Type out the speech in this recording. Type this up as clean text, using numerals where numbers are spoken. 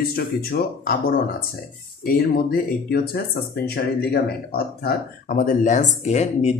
কিছু আবরণ আছে। এর মধ্যে একটি হচ্ছে সাসপেনশনারি লিগামেন্ট, অর্থাৎ আমাদের লেন্সকে।